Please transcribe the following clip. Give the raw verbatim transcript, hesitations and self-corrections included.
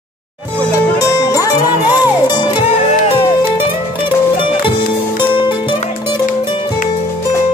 Bangladesh.